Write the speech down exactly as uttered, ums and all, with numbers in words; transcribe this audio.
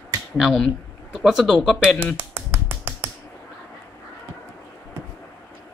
นะผมวัสดุก็เป็น